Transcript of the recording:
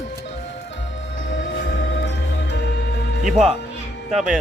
อีพ่อเจ้าไป